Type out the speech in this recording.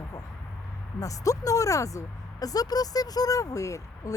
Наступного разу запросив журавель.